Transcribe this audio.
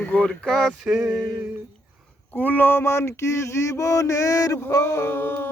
কাছে কুলমান কি জীবনের ভয়।